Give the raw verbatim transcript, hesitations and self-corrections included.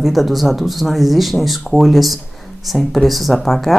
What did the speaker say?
Vida dos adultos não existem escolhas sem preços a pagar.